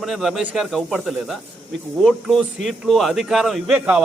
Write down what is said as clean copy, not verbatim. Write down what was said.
రమేష్ గారికి అవుపడతలేదా? మీకు ఓట్లు, సీట్లు, అధికారం ఇవే కావాలి.